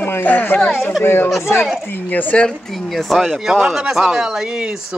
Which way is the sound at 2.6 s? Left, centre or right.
Centre.